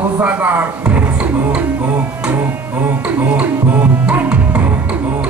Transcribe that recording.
Abusada.